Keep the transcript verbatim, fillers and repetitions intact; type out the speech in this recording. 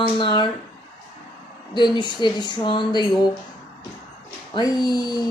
Dönüşleri şu anda yok. Ay.